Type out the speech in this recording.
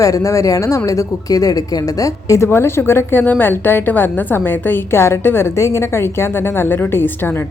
വരുന്നവരെയാണ് നമ്മളിത് കുക്ക് ചെയ്ത് എടുക്കേണ്ടത്. ഇതുപോലെ ഷുഗറൊക്കെ ഒന്ന് മെൽറ്റായിട്ട് വരുന്ന സമയത്ത് ഈ ക്യാരറ്റ് വെറുതെ ഇങ്ങനെ കഴിക്കാൻ തന്നെ നല്ലൊരു ടേസ്റ്റാണ്.